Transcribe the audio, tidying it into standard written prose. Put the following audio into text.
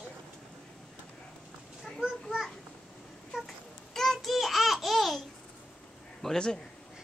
Look, look, look. Look, D-A-E. What is it?